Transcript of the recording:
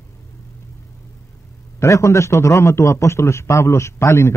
Τρέχοντας στο δρόμο του ο Απόστολος Παύλος πάλιν.